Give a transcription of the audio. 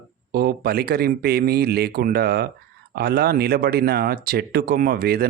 ఓ పలికరింపేమీ లేకుండా అలా నిలబడిన చెట్టుకొమ్మ వేదన.